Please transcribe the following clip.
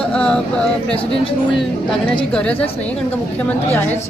Presidents rule लागण्याची गरजच नाही, कारण का मुख्यमंत्री आहेत.